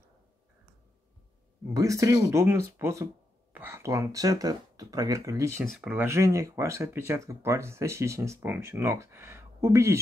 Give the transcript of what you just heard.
Быстрый и удобный способ планшета, проверка личности в приложениях, ваши отпечатки пальцев защищены с помощью Knox. Убедитесь,